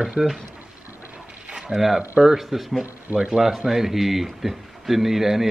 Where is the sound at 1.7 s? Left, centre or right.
Centre.